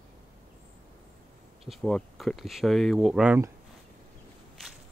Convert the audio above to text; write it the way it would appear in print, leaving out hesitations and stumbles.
Just thought I'd quickly show you, walk round.